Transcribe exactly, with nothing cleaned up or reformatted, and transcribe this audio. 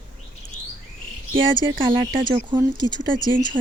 পেঁয়াজের কালারটা যখন কিছুটা চেঞ্জ হয়ে।